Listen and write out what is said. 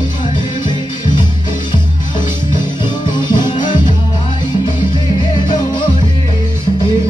(no speech)